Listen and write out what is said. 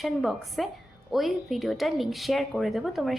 বক্সে ওই ভিডিওটার লিঙ্ক শেয়ার করে দেবো, তোমরা।